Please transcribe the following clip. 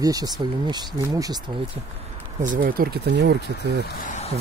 Вещи, свое имущество. Эти называют орки, это не орки, это.